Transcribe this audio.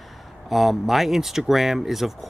My Instagram is, of